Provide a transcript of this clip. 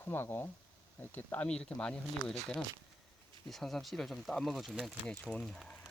매콤하고 이렇게 땀이 이렇게 많이 흘리고 이럴 때는 이 산삼 씨를 좀 따 먹어주면 굉장히 좋은.